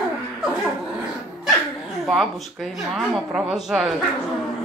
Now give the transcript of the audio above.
Бабушка и мама провожают.